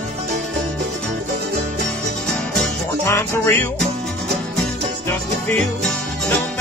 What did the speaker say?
Four times are real, there's dusty fields. No.